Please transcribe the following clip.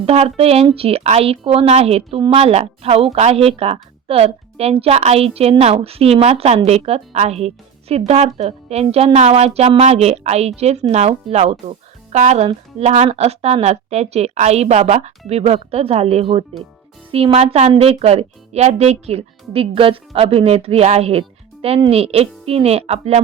सिद्धार्थ यांची आई कोण आहे तुम्हाला ठाऊक आहे का? तर त्यांच्या आईचे नाव सीमा चांदेकर आहे. सिद्धार्थ त्यांच्या नावाच्या मागे आईचेच नाव लावतो, कारण लहान असतानाच त्याचे आई-बाबा विभक्त झाले होते. सीमा चांदेकर या देखील दिग्गज अभिनेत्री आहेत. त्यांनी एकटीने आपल्या.